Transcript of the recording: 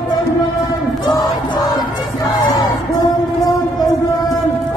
Israel!